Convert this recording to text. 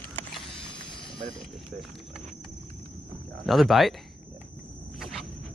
Might have been a fish. Another bite? Yeah.